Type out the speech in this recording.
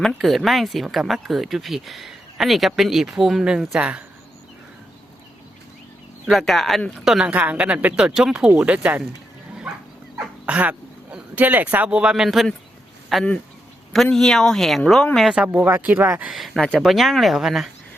มันเกิดมาจั่งซี้ มันก็มาเกิดอยู่พี้ อันนี้ก็เป็นอีกพุ่มหนึ่งจ้ะ แล้วก็อันต้นข้างๆ กันนั่นเป็นต้นชมพู่เด้อจ้ะ หากเทื่อแรกสาวบัวว่าแม่นเพิ่นเหี่ยวแห้งลงแหม สาวบัวว่าคิดว่าน่าจะบ่ยังแล้วพะนะ